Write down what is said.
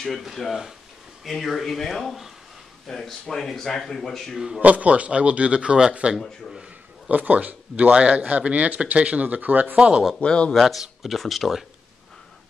Should, in your email, explain exactly what you are. Of course, I will do the correct thing. What you're looking for. Of course. Do I have any expectation of the correct follow-up? Well, that's a different story.